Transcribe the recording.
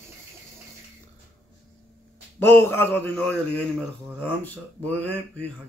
ברוך אתה אדוני אלוהינו מלך העולם בורא פרי.